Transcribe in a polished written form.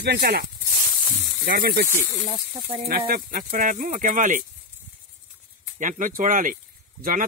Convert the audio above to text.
పెంచాలా government వచ్చి నష్టపరిహారం మాకు ఇవ్వాలి. వెంటనే వచ్చి చూడాలి. జొన్న.